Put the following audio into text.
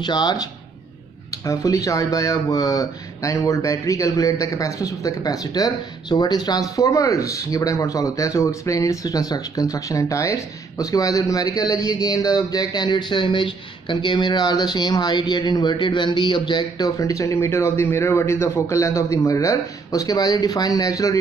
Charge fully charged by a 9 volt battery. Calculate the capacitance of the capacitor. So what is transformers? ये बड़ा important सवाल होता है। So explain its construction and types. उसके बाद numerical है जी, again the object and its image concave mirror are the same height yet inverted. When the object of 20 centimeter of the mirror, what is the focal length of the mirror? उसके बाद define natural.